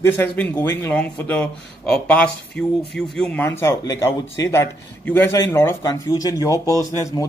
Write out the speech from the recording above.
This has been going along for the past few months. Like I would say that you guys are in a lot of confusion. Your person is more